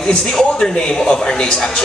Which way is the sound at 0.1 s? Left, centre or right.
Centre.